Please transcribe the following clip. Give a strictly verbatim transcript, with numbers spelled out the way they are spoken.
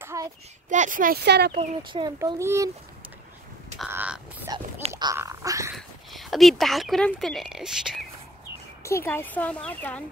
Because that's my setup on the trampoline. Um, so yeah. I'll be back when I'm finished. Okay guys, so I'm all done.